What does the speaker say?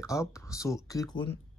App. So click on.